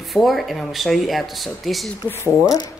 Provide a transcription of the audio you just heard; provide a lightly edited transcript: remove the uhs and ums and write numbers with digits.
Before, and I'm gonna show you after. So this is before.